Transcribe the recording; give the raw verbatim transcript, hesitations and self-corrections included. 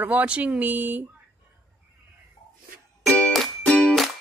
Watching me.